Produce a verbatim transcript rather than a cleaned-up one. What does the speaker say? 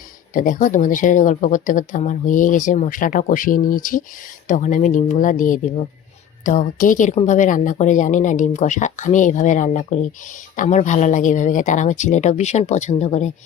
তো দেখো, তোমাদের সাথে গল্প করতে করতে আমার হয়ে গেছে, মশলাটাও কষিয়ে নিয়েছি। তখন আমি ডিমগুলো দিয়ে দিব। তো কে কীরকমভাবে রান্না করে জানি না ডিম কষা, আমি এইভাবে রান্না করি, আমার ভালো লাগে এইভাবে খেতে। আর আমার ছেলেটাও ভীষণ পছন্দ করে।